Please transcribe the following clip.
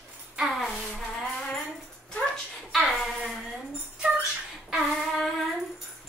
And touch, and touch, and.